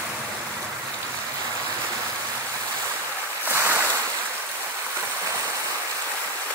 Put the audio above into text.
(no speech)